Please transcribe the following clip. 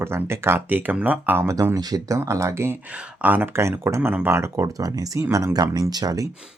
అంటే కార్తీకంలో ఆముదం నిషిద్ధం, అలాగే ఆనపకాయను కూడా మనం వాడకూడదు అనేసి మనం గమనించాలి.